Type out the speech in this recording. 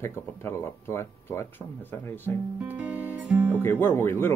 Pick up a petal of plectrum, is that how you say it? Okay, where were we? Little